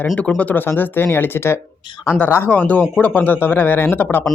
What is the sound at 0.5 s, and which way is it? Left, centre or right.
Speech, left.